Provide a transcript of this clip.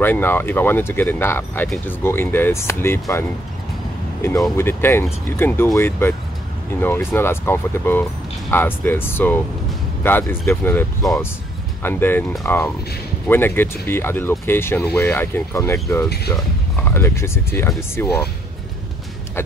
Right now, if I wanted to get a nap, I can just go in there, sleep, and you know, with the tent, you can do it, but you know, it's not as comfortable as this. So that is definitely a plus. And then when I get to be at the location where I can connect the electricity and the sewer, I